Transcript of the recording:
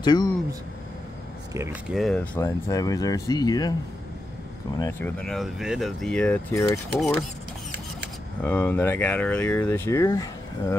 Tubes. Scabby Scav, sliding sideways RC here. Coming at you with another vid of the TRX4 that I got earlier this year.